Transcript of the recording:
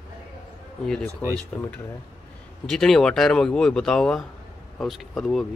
ये देखो, इस पर मीटर है, जितनी हवा टायर में होगी वो भी बताओगा, और उसके बाद वो भी।